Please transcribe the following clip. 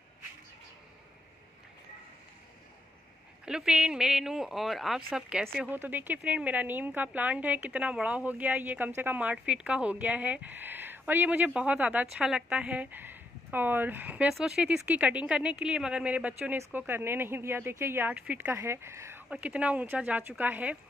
Hello friend, मैं रेनू और आप सब कैसे हो। तो देखिए फ्रेंड, मेरा नीम का प्लांट है कितना बड़ा हो गया, ये कम से कम 8 फीट का हो गया है और ये मुझे बहुत ज़्यादा अच्छा लगता है। और मैं सोच रही थी इसकी कटिंग करने के लिए, मगर मेरे बच्चों ने इसको करने नहीं दिया। देखिए ये 8 फीट का है और कितना ऊंचा जा चुका है।